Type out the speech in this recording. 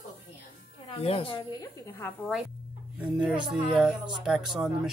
Yes. You can hop right. And there's the specs on the machine.